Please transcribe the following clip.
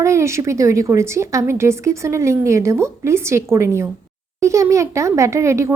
Recipe তৈরি করেছি, আমি ডেসক্রিপশনে লিঙ্ক দিয়ে দেবো, প্লিজ চেক করে নিও। এদিকে আমি একটা ব্যাটার রেডি।